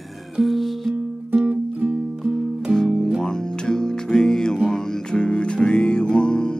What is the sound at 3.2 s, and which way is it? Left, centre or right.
Music, centre.